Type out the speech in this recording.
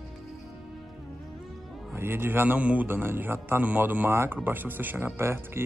Aí ele já não muda, né? Ele já tá no modo macro, basta você chegar perto que